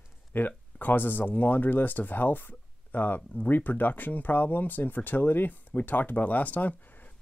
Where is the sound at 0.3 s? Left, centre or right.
Left.